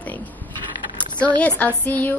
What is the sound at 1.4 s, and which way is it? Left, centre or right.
Speech, left.